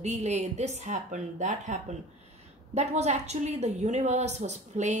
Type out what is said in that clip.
Delay, this happened, that happened. That was actually the universe was playing.